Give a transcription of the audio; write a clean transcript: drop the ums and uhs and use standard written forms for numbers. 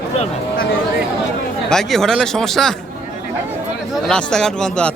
ভাই কি হোটেলের সমস্যা? রাস্তাঘাট বন্ধ।